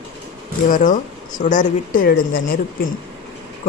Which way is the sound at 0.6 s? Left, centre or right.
Left.